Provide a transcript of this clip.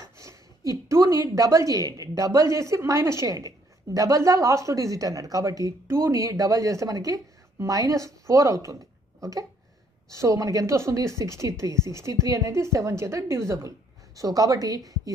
ఈ 2ని డబల్ చేయండి, డబల్ చేసి మైనస్ చేయండి. Double the last digit అన్నాడు కాబట్టి 2ని డబల్ చేస్తే మనకి -4 అవుతుంది. ఓకే, సో మనకి ఎంత వస్తుంది? 63. 63 అనేది 7 చేత డివిజబుల్. సో కాబట్టి ఈ